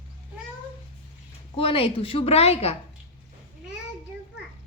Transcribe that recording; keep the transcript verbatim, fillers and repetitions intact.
कोण आहे तू? शुभ्र आहे का?